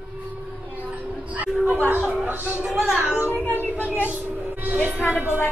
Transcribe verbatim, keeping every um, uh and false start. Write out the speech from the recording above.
Oh wow. Oh my God, may bagets. It's Hannibal.